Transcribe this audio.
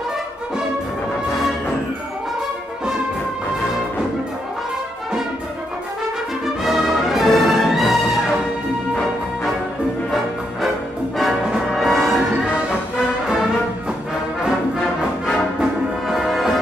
(no speech)